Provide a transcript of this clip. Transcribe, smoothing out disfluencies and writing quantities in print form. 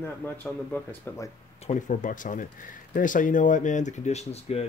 That much on the book. I spent like 24 bucks on it. Then I saw, you know what, man, the condition's good.